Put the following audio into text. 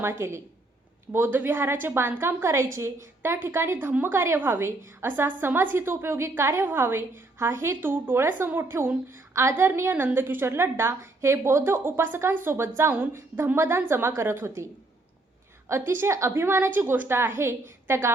केले. बौद्ध विहाराचे बांधकाम करायचे, त्या ठिकाणी धम्मकार्य व्हावे, असा समाजहितोपयोगी कार्य व्हावे हा हेतू डोळ्यासमोर ठेवून आदरणीय नंदकिशोर लड्डा हे बौद्ध उपासकांसोबत जाऊन धम्मदान जमा करत होते. अतिशय अभिमानाची गोष्ट आहे त्या.